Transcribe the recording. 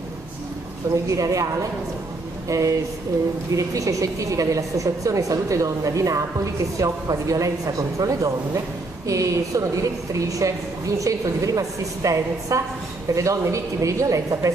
Sono Elvira Reale, direttrice scientifica dell'Associazione Salute Donna di Napoli, che si occupa di violenza contro le donne, e sono direttrice di un centro di prima assistenza per le donne vittime di violenza.